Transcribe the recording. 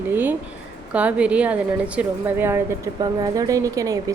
காவேரி அதை நினச்சி ரொம்பவே அழுதுட்ருப்பாங்க. அதோட இன்றைக்கி என்ன.